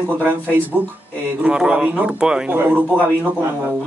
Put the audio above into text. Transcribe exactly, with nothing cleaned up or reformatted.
Encontrar en Facebook, eh, Grupo Gavino, Grupo Gavino. Como Grupo Gavino, como.